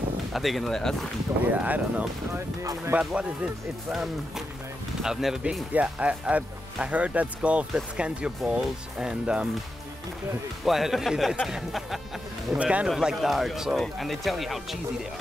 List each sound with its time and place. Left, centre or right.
0.3 s speech: centre
1.4 s speech: right
2.3 s speech: right
3.0 s speech: centre
5.7 s speech: centre
10.6 s speech: centre
12.5 s speech: centre
12.8 s speech: centre